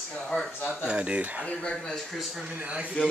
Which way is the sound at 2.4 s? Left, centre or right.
Right.